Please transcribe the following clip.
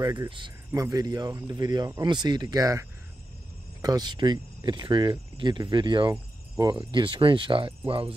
Records, my video, the video. I'm gonna see the guy across the street at the crib, get the video or get a screenshot while I was.